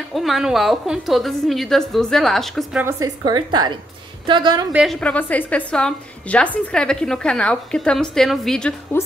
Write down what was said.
O manual com todas as medidas dos elásticos pra vocês cortarem. Então agora um beijo pra vocês, pessoal. Já se inscreve aqui no canal, porque estamos tendo vídeo o